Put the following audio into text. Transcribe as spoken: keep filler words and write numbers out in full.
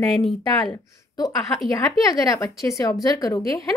नैनीताल। तो यहाँ पे अगर आप अच्छे से ऑब्जर्व करोगे, है ना।